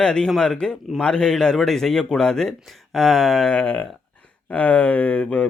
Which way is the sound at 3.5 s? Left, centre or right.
Left.